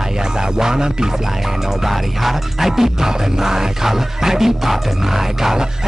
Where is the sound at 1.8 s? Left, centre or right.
Centre.